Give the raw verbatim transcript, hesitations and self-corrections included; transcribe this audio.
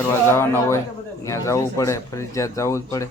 કરવા જવાના હોય ત્યાં જવું પડે, ફરજિયાત જવું જ પડે.